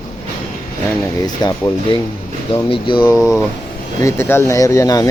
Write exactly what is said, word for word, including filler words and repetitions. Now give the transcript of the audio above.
Ayan, nag-scaffolding. Ito medyo critical na area namin.